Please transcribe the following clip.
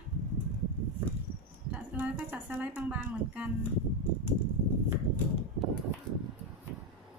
เราก็จะสไลด์บางๆเหมือนกัน